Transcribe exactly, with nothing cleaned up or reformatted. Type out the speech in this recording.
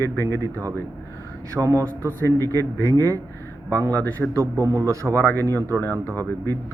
ভেঙে দিতে হবে। সমস্ত সিন্ডিকেট ভেঙে বাংলাদেশের দ্রব্যমূল্য সবার আগে নিয়ন্ত্রণে আনতে হবে। বিদ্যুৎ।